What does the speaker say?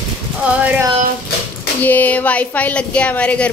और ये वाईफाई लग गया हमारे घर।